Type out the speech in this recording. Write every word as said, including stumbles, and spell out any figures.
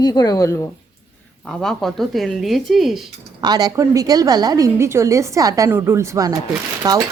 কি করে বলবো? বাবা, কত তেল দিয়েছিস! আর এখন বিকেলবেলা রিম্বি চলে এসছে আটা নুডলস বানাতে, তাও।